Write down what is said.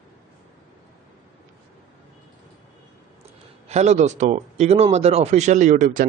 Hello दोस्तों, IGNOU mother official YouTube channel.